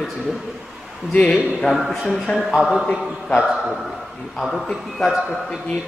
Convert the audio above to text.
ছিল যে রামকৃষ্ণ মিশন আদতে কি কাজ করবে। এই আদতে কি কাজ করতে গিয়ে।